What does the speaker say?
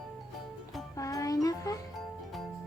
ต่อไปนะคะ